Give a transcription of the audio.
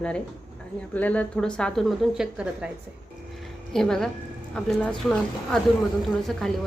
आहे आणि आपल्याला थोडंसं अधूनमधून चेक करत राहायचं आहे. हे बघा, आपल्याला अधूनमधून थोडंसं खाली.